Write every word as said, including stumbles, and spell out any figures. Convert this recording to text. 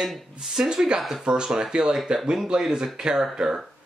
And since we got the first one, I feel like that Windblade is a character.